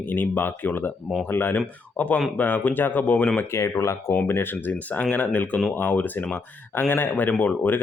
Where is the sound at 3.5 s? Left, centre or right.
Left.